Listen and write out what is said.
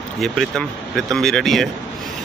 ये प्रीतम भी रेडी है।